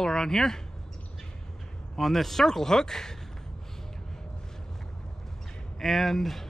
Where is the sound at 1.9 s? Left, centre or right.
Centre.